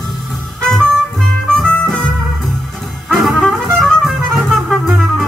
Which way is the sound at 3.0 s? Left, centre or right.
Centre.